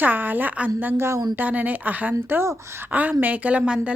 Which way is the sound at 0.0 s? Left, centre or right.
Right.